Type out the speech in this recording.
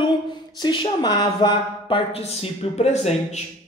Se chamava particípio presente.